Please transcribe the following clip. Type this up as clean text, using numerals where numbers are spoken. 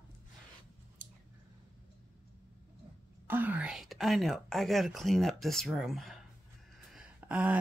All right, I know, I gotta clean up this room. I